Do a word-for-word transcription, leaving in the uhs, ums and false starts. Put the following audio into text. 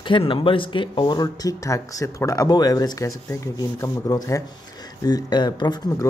खैर नंबर इसके ओवरऑल ठीक ठाक से थोड़ा अबव एवरेज कह सकते हैं, क्योंकि इनकम में ग्रोथ है, प्रॉफिट में ग्रोथ।